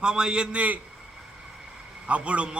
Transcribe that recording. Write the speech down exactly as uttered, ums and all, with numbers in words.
అయ్యింది. అప్పుడు.